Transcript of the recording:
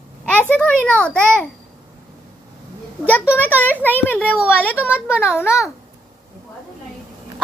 ऐसे थोड़ी ना होता है। जब तुम्हें कलर्स नहीं मिल रहे वो वाले तो मत बनाओ ना।